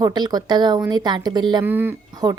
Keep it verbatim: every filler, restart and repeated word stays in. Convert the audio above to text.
Hotel కొత్తగా ఉంది, తాటి బెల్లం హోటల్.